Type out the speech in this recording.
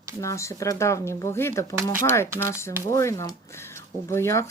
Наші прадавні боги допомагають нашим воїнам у боях.